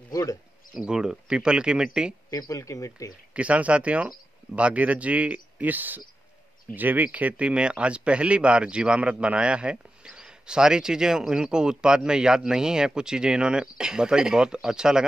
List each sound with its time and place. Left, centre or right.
0.1 s speech: left
0.7 s speech: centre
2.3 s speech: left
3.3 s speech: centre